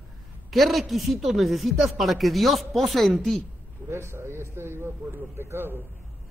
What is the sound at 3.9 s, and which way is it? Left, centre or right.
A man's voice, right.